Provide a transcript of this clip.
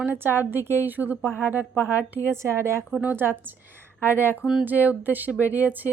মানে চারদিকেই শুধু পাহাড় আর পাহাড়, ঠিক আছে। আর এখনও যাচ্ছে, আর এখন যে উদ্দেশ্যে বেরিয়েছি।